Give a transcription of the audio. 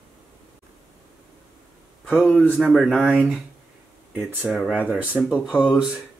Pose number 9. It's a rather simple pose.